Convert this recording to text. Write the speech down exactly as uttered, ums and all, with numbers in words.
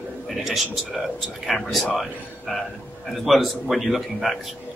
in addition to the, to the camera side. Uh, and as well as when you're looking back.